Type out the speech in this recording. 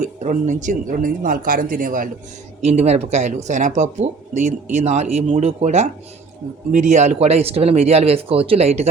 2 నుంచి 4 కారం తినేవాళ్ళు. ఎండుమిరపకాయలు, శనగపప్పు, ఈ మూడు కూడా, మిరియాలు కూడా ఇష్టమైన మిరియాలు వేసుకోవచ్చు. లైట్గా.